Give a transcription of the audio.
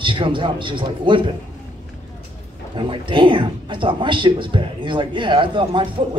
She comes out and she's like limping. And I'm like, damn, I thought my shit was bad. And he's like, yeah, I thought my foot was